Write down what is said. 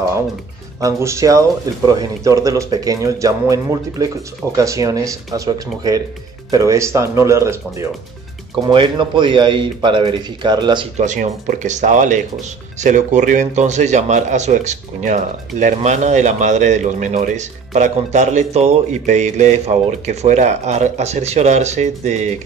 Aún. Angustiado, el progenitor de los pequeños llamó en múltiples ocasiones a su exmujer, pero ésta no le respondió. Como él no podía ir para verificar la situación porque estaba lejos, se le ocurrió entonces llamar a su excuñada, la hermana de la madre de los menores, para contarle todo y pedirle de favor que fuera a cerciorarse de